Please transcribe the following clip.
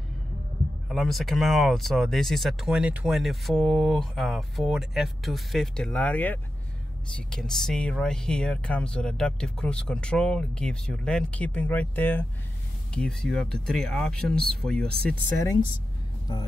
Hello, Mr. Kamal. So this is a 2024 Ford F-250 Lariat. As you can see right here, comes with adaptive cruise control, gives you lane keeping right there, gives you up to 3 options for your seat settings.